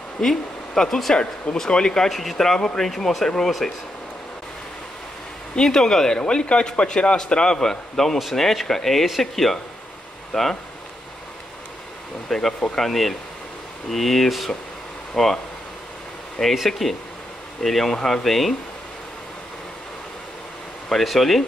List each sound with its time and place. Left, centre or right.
0.2 s speech: centre
1.1 s a man's voice: centre
2.0 s a man's voice: centre
5.6 s a man's voice: centre
12.3 s a man's voice: centre
16.5 s speech: centre
20.9 s speech: centre